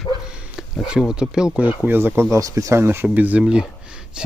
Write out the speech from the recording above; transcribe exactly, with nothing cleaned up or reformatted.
А цю от опилку, яку я закладав спеціально, щоб від землі ці.